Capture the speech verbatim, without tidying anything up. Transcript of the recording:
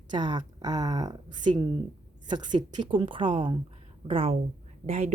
จาก สิ่งศักดิ์สิทธิ์ที่คุ้มครองเราได้